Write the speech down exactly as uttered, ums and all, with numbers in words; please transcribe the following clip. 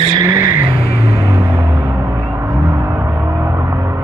(no speech)